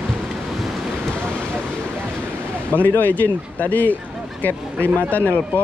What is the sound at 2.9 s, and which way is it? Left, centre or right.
Speech, left.